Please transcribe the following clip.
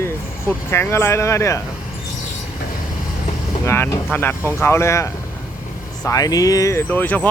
ขุดแข็งอะไรนะฮะเนี่ย งานถนัดของเขาเลยฮะ สายนี้โดยเฉพาะ